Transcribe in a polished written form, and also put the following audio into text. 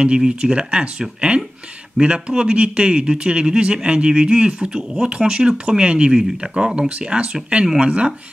Individu est égal à 1 sur n, mais la probabilité de tirer le deuxième individu, il faut retrancher le premier individu, d'accord? Donc c'est 1 sur n moins 1.